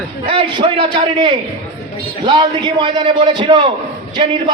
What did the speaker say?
এই স্বৈরাচারিণী লালদিঘি ময়দানে বলেছিল যে নির্বাচন।